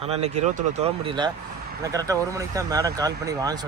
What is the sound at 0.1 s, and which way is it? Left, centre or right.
Speech, centre.